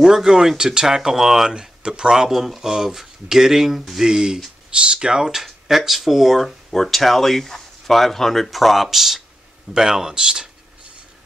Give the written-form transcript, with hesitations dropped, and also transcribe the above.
We're going to tackle on the problem of getting the Scout X4 or Tally 500 props balanced.